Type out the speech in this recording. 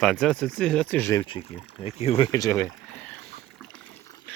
Це ці живчики, які вижили.